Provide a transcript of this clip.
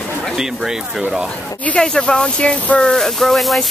Being brave through it all. You guys are volunteering for GrowNYC.